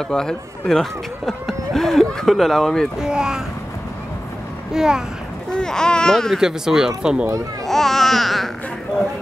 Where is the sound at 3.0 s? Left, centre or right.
Centre.